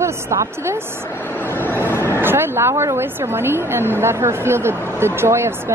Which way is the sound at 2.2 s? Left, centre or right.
Right.